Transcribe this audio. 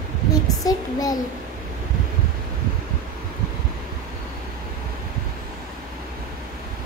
Mix it well.